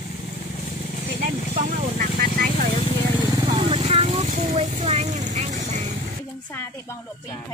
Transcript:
ទីដៃកំប៉ុងអូនណាបាត់ដៃហើយវា មកខាងពូឯស្វាញខ្ញុំឯងបាន យើងសាទេបងលក់2។